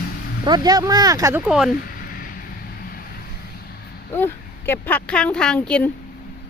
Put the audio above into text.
รถเยอะมากค่ะทุกคน เก็บผักข้างทางกิน